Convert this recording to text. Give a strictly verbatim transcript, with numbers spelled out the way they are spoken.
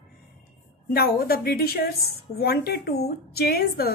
Now the Britishers wanted to change the